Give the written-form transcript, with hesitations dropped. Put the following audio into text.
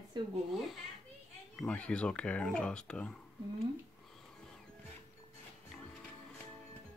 So good. He's okay, just.